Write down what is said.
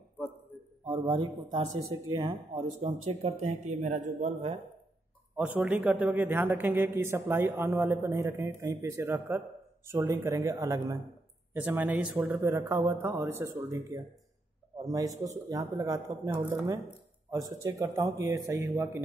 और बारीक तार से इसे किए हैं और इसको हम चेक करते हैं कि ये मेरा जो बल्ब है। और सोल्डरिंग करते वक्त ये ध्यान रखेंगे कि सप्लाई ऑन वाले पर नहीं रखेंगे, कहीं पे इसे रख कर सोल्डरिंग करेंगे अलग में। जैसे मैंने इस होल्डर पे रखा हुआ था और इसे सोल्डरिंग किया और मैं इसको यहाँ पे लगाता हूँ अपने होल्डर में और इसको चेक करता हूँ कि ये सही हुआ कि नहीं।